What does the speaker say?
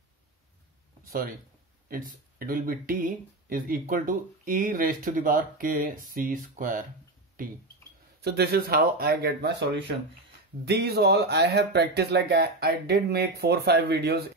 Sorry, it will be T is equal to e raised to the power k c square t. So this is how I get my solution. These all I have practiced, like I did make 4 or 5 videos.